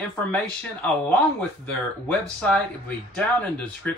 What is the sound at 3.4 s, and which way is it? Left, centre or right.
Speech, centre.